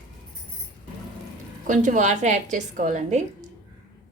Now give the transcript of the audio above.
కొంచెం water add చేసుకోవాలండి.